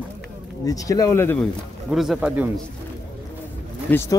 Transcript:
Necha kilo oladi bu? Грузоподъемность. Necha?